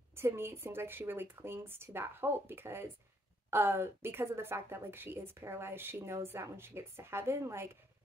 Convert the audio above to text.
To me, it seems like she really clings to that hope because of the fact that like she is paralyzed. She knows that when she gets to heaven, like